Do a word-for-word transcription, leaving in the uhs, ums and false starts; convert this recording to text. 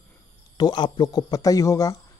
तो आप लोग को पता ही होगा।